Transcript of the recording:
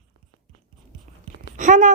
하나.